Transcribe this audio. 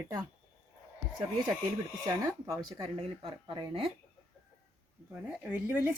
കേട്ടോ. ചെറിയ ചട്ടിയിൽ പിടിപ്പിച്ചാണ്. അപ്പോൾ ആവശ്യക്കാരുണ്ടെങ്കിൽ പറയണേ. അതുപോലെ വലിയ വലിയ.